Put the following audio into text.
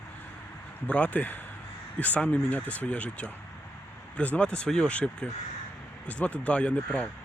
Брати і самі міняти своє життя. Признавати свої ошибки, признавати: да, я не прав.